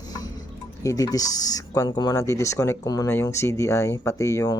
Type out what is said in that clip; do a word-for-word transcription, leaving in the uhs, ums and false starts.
I-disconnect ko muna, di-disconnect ko muna yung C D I, pati yung